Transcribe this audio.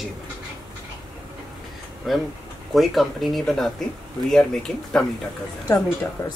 जी ma'am, कोई company नहीं बनाती, we are making tummy tuckers. Tummy tuckers.